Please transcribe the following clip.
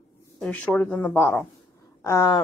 They're shorter than the bottle.